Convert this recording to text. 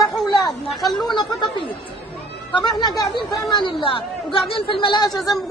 أولادنا، خلونا فطاطيط. طب إحنا قاعدين في أمان الله وقاعدين في الملاجئ زي ما.